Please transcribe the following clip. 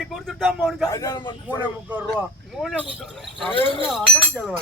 கொடுத்துட்டு தான் போகணும். கல்யாணம் பண்ண. 3.75 ரூபா. 3.75. அதான் செலவு.